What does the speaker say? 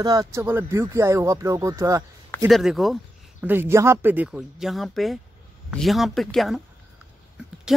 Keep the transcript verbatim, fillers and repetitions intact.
अच्छा वाला व्यू क्या है वो आप लोगों को थोड़ा इधर देखो, मतलब यहाँ पे देखो, यहाँ पे यहाँ पे क्या ना क्या।